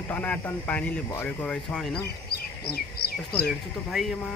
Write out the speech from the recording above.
टनाटन पानीले भरेको रहेछ होइन। यस्तो हेर्छु त भाइ।